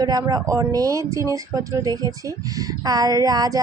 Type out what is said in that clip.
আমরা অনেক জিনিসপত্র দেখেছি। আর রাজা।